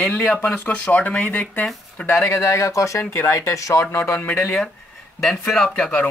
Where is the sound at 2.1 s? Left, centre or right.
Left.